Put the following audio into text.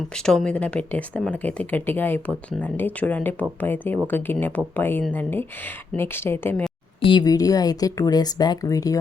Stove మీదనే పెట్టేస్తే మనకైతే గట్టిగా అయిపోతుందండి. చూడండి, పప్పు అయితే ఒక గిన్నె పప్పు అయిందండి. నెక్స్ట్ అయితే మేము ఈ వీడియో అయితే 2 days back video.